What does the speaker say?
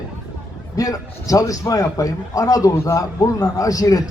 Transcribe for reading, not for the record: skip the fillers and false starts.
Bir çalışma yapayım. Anadolu'da bulunan aşiret.